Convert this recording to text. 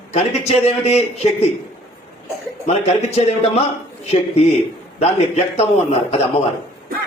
కనిపించేదేమిటి? శక్తి. మనకు కనిపించేది ఏమిటమ్మా? శక్తి. దాన్ని వ్యక్తము అన్నారు. అది అమ్మవారు.